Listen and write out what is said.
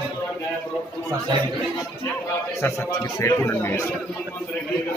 Sir, sir, మీరు side ఉండండి, మేము ఇస్తాం.